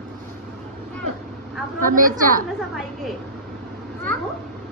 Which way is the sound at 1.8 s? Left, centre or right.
Right.